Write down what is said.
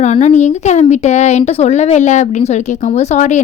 அண்ணா நீ எங்கே கிளம்பிட்ட, என்கிட்ட சொல்லவே இல்லை அப்படின்னு சொல்லி கேட்கும்போது சாரி.